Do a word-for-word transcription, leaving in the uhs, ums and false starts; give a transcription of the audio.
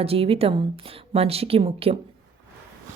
జీవితం మనిషికి ముఖ్యం.